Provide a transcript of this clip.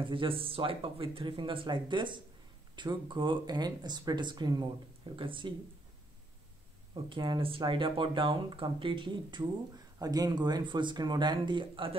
You just swipe up with three fingers like this to go in split screen mode. You can see. Okay, and slide up or down completely to again go in full screen mode. And the other